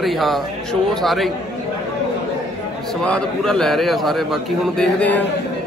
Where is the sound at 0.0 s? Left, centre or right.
Centre.